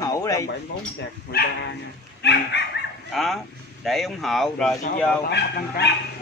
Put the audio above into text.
Hũ đi. 74/13A nha. Ừ. Đó, để ủng hộ rồi đi vô.